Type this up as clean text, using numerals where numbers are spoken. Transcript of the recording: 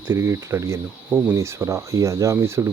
తిరిగి ఇట్లడిగెను: ఓ మునీశ్వరా! ఈ అజామిళుడు.